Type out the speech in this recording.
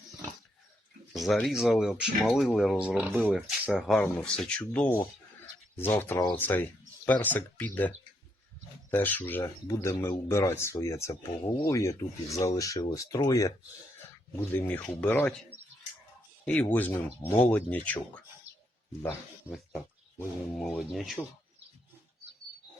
Зарізали, обшмалили, розробили. Все гарно, все чудово. Завтра оцей персик піде. Теж вже будемо убирати своє це поголов'я. Тут їх залишилось троє. Будемо їх убирати. І візьмемо молоднячок. Да, ось так. Візьмемо молоднячок.